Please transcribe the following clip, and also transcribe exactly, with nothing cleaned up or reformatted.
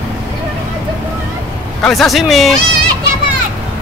Kalisa sini.